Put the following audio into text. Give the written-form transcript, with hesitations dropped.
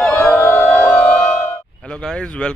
Hello guys, welcome.